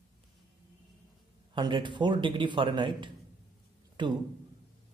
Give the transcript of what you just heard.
104 degree Fahrenheit to